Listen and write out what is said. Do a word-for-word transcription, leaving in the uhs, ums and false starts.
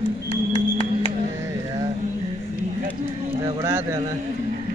ए यार, घबरा देना।